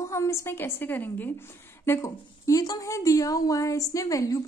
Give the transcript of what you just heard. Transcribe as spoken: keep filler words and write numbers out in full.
हम इसमें कैसे करेंगे, देखो ये तुम्हें दिया हुआ है, इसने वैल्यू।